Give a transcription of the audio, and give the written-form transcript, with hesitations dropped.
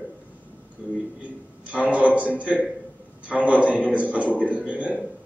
다음과 같은 이름에서 가져오게 되면은.